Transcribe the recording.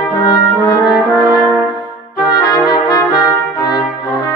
(no speech)